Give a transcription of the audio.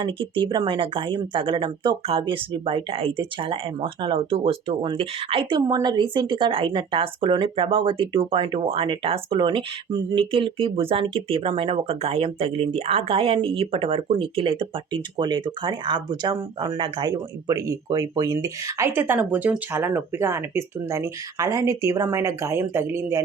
తీవ్రమైన గాయం తగలడంతో కావ్యశ్రీ బయట అయితే చాలా ఎమోషనల్ అవుతూ వస్తూ ఉంది. అయితే మొన్న రీసెంట్గా అయిన టాస్క్లోని ప్రభావతి 2.0 అనే టాస్క్లోని నిఖిల్కి భుజానికి తీవ్రమైన ఒక గాయం తగిలింది. ఆ గాయాన్ని ఇప్పటి వరకు నిఖిల్ అయితే పట్టించుకోలేదు. కానీ ఆ భుజం ఉన్న గాయం ఇప్పుడు ఎక్కువైపోయింది. అయితే తన భుజం చాలా నొప్పిగా అనిపిస్తుందని, అలానే తీవ్రమైన గాయం తగిలింది అని.